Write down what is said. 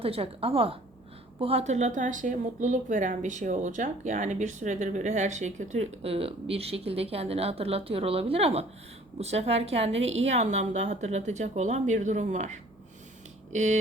Ama bu hatırlatan şey mutluluk veren bir şey olacak. Yani bir süredir beri her şey kötü bir şekilde kendini hatırlatıyor olabilir ama bu sefer kendini iyi anlamda hatırlatacak olan bir durum var.